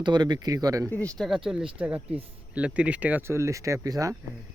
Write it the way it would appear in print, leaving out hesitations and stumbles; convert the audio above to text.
কত করে বিক্রি করেন? 30 টাকা 40 টাকা পিস। এগুলো 30 টাকা 40 টাকা পিস। হ্যাঁ।